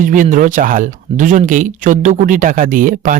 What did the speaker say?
যুজবেন্দ্র চাহাল দুজনকেই 14 কোটি টাকা দিয়ে 5